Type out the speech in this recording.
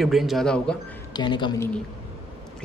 Drain ज़्यादा होगा, कहने का मीनिंग है।